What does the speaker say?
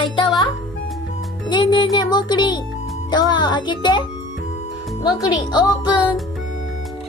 いたわ。ねえねえねえ、モクリン、ドアを開けて。モクリン、オープン。